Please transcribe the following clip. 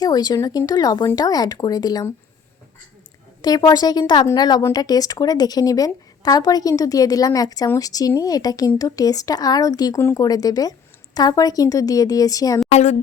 ওই জন্য কিন্তু লবণটাও অ্যাড করে দিলাম। তো এই পর্যায়ে কিন্তু আপনারা লবণটা টেস্ট করে দেখে নেবেন। তারপরে কিন্তু দিয়ে দিলাম 1 চামচ চিনি, এটা কিন্তু টেস্টটা আরও দ্বিগুণ করে দেবে। তারপরে কিন্তু দিয়ে দিয়েছি আমি আলুর।